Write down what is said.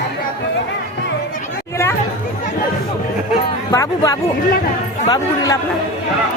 गेला बाबू, बाबू, बाबू कुठे गेला आपला?